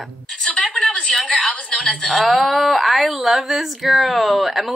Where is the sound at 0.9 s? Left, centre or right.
Left.